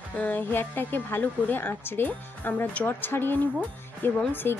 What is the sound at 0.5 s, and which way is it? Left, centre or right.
Speech, left.